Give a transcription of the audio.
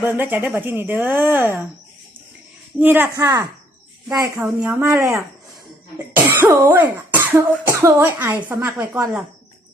เบิ่งเด้อจ้ะเด้อบัดที่นี่เด้อ นี่ล่ะค่ะ ได้ข้าวเหนียวมาแล้ว โอ้ย โอ้ยไอสมัครไว้ก่อนละ